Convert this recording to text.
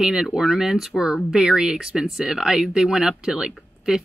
Painted ornaments were very expensive. They went up to like